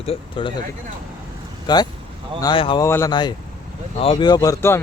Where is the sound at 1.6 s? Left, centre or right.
Centre.